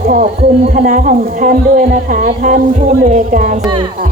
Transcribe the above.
ขอบคุณคณะของท่านด้วยนะคะ ท่านผู้อำนวยการเลยค่ะ